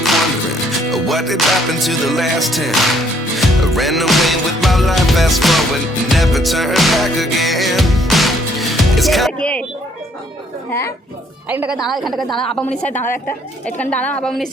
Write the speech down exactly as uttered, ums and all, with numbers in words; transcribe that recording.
Wondering uh, what did happen to the last ten. I ran away with my life, fast forward, never turn back again. It's কে? হ্যাঁ, এখানটাকে দাঁড়াও, এখানটাকে দাঁড়াও, আপামনি sir দাঁড়াও একটা, এখানে দাঁড়াও আপামনি।